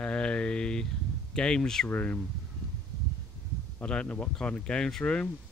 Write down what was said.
A games room. I don't know what kind of games room.